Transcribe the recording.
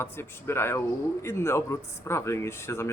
Przybierają inny obrót sprawy niż się zamierzało.